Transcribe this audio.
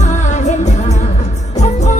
เห็นหน้า